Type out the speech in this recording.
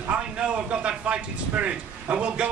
I know I've got that fighting spirit and we'll go.